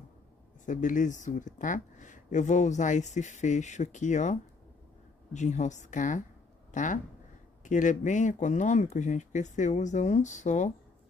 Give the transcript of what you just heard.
Essa belezura, tá? Eu vou usar esse fecho aqui, ó, de enroscar, tá? Que ele é bem econômico, gente, porque você usa um só.